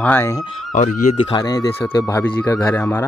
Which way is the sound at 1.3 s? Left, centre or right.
Left.